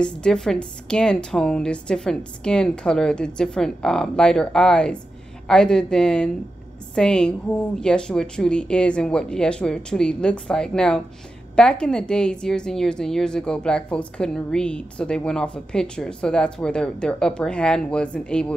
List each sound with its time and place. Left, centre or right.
0.0 s a woman's voice: centre